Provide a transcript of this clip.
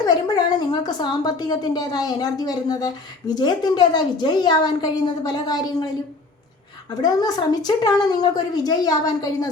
വരുമ്പോഴാണ് നിങ്ങൾക്ക് സാമ്പത്തികത്തിന്റേതായ എനർജി വരുന്നത്, വിജയത്തിന്റേതായ വിജയിയാവാൻ കഴിയുന്നത് പല കാര്യങ്ങളിലും. അവിടെ നിന്ന് ശ്രമിച്ചിട്ടാണ് നിങ്ങൾക്കൊരു വിജയിയാവാൻ കഴിയുന്നത്.